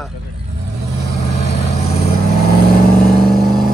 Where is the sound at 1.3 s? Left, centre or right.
Centre.